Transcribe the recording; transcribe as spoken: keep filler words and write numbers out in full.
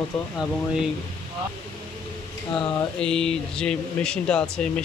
এবং এই এই যে মেশিনটা আছে, এই।